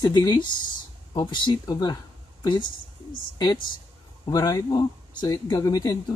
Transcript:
Degrees, opposite over opposite edge over hypo. So gagamitin to.